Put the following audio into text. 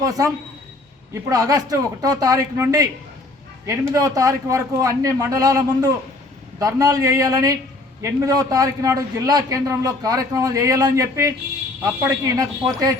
కోసం ఇప్పుడు ఆగస్టు 1వ తారీఖు నుండి 8వ తారీఖు వరకు అన్ని మండలాల ముందు ధర్నాలు చేయాలని, 8వ తారీఖు నాడు జిల్లా కేంద్రంలో కార్యక్రమాలు చేయాలని చెప్పి, అప్పటికి వినకపోతే.